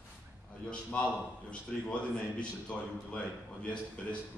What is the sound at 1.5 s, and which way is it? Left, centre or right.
A man's voice, centre.